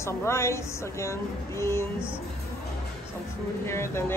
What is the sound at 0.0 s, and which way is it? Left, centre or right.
Speech, centre.